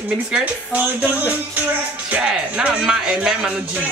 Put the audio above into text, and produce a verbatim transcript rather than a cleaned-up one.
Mini skirts? Ɔdɔ. Hwɛ, na ma mmarima no gye.